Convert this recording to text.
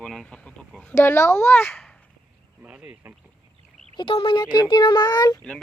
Kunan sa putok ko. Dalawa. Bali, 10. Ito man yata yung tinamaan. Ilang.